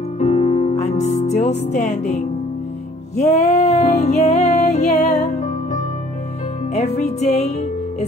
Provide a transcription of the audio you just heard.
I'm still standing. Yeah, yeah, yeah. Every day is